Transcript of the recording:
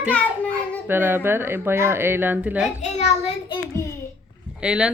Beraber bayağı eğlendiler. Evet, Ela'nın evi. Eğlen.